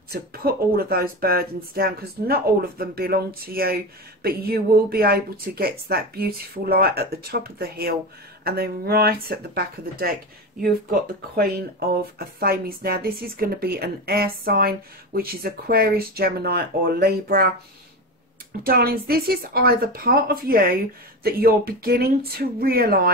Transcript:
To put all of those burdens down, because not all of them belong to you, but you will be able to get to that beautiful light at the top of the hill. And then right at the back of the deck, you've got the Queen of Athames. Now, this is going to be an air sign, which is Aquarius, Gemini, or Libra. Darlings, this is either part of you that you're beginning to realise.